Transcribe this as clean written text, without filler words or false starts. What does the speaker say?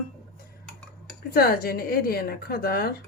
Güzelce eriyene kadar.